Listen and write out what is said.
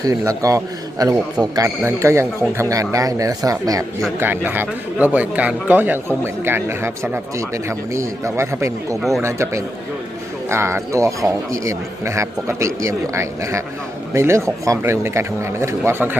ขึ้น แล้วก็ระบบโฟกัสนั้นก็ยังคงทำงานได้ในลักษณะแบบเดียวกันนะครับ ระบบการก็ยังคงเหมือนกันนะครับสำหรับ G เป็น Harmony แต่ว่าถ้าเป็น Global นั้นจะเป็น ตัวของ EM นะครับ ปกติ EMUI นะฮะในเรื่องของความเร็วในการทำงานนั้นก็ถือว่าค่อนข้าง